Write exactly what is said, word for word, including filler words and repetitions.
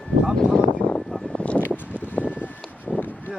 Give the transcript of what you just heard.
감사를 드립니다. 네.